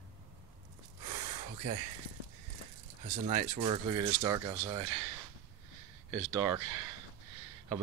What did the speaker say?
Okay, that's a night's work. Look at this, dark outside. It's dark.